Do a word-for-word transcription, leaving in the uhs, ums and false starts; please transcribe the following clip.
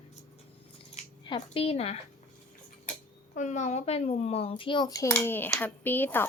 Happy นะ มันมองว่าเป็นมุมมองที่โอเค happy ต่อ